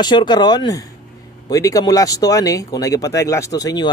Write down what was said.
Sure karon, pwede ka mo lasto ani kung nagipatay lasto sa inyo.